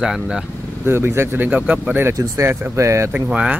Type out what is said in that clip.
Dàn từ bình dân cho đến cao cấp. Và đây là chuyến xe sẽ về Thanh Hóa.